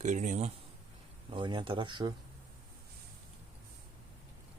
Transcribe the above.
Görünüyor mu? Oynayan taraf şu.